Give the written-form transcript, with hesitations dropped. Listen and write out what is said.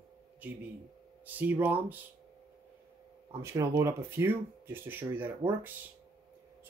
GBC ROMs. I'm just going to load up a few just to show you that it works.